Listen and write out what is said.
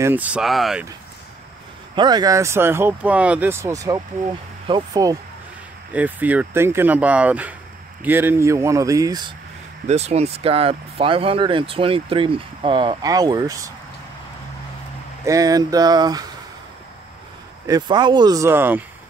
Inside. All right, guys, I hope this was helpful if you're thinking about getting you one of these. This one's got 523 hours, and if I was